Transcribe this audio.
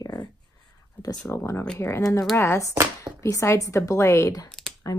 Here, this little one over here. And then the rest, besides the blade, I'm